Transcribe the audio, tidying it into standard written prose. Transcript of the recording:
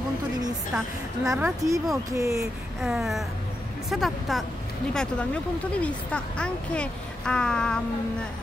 Punto di vista narrativo che si adatta, ripeto, dal mio punto di vista anche a